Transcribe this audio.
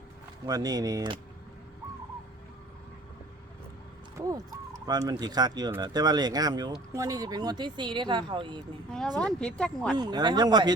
วันนี้นี่ โอ้ ว่ามันสิคักอยู่นั่นแหละแต่ว่าเลขงามอยู่ งวดนี้จะเป็นงวดที่สี่ได้ถ้าเขาอีกนี่ ว่ามันผิดจักงวด ยังบ่ผิด